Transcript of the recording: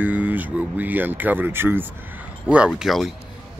News, where we uncover the truth. Where are we, Kelly?